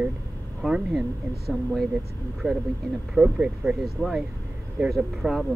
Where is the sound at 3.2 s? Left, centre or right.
Centre.